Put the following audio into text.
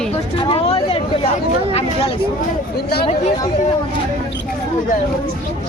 আমি।